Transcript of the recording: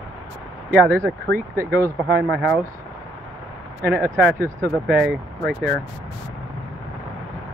Yeah, there's a creek that goes behind my house, and it attaches to the bay right there.